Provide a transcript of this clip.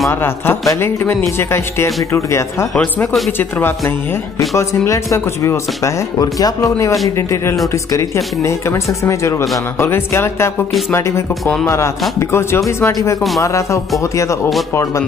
मार रहा था, पहले हिट में नीचे का स्टेयर भी टूट गया था और इसमें कोई विचित्र बात नहीं है because हिमलैंड्स में कुछ भी हो सकता है। और क्या आप लोगों ने वाली hidden area notice करी थी या फिर नहीं, कमेंट सेक्शन में जरूर बताना। और गाइस क्या लगता है आपको कि स्मार्टी भाई को कौन मार रहा था? Because जो भी स्मार्टी भाई को मार रहा था वो बहुत ही ज्यादा ओवर पावर्ड बंदा।